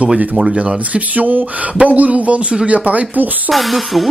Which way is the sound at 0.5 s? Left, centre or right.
Right.